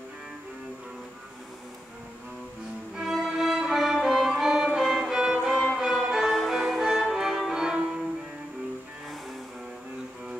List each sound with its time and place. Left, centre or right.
3.0 s music: centre